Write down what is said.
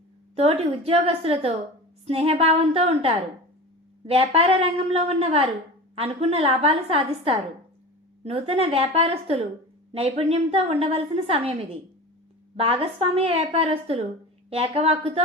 తోటి ఉద్యోగస్తులతో స్నేహభావంతో ఉంటారు. వ్యాపార రంగంలో ఉన్నవారు అనుకున్న లాభాలు సాధిస్తారు. నూతన వ్యాపారస్తులు నైపుణ్యంతో ఉండవలసిన సమయం ఇది. భాగస్వామ్య వ్యాపారస్తులు ఏకవాక్కుతో.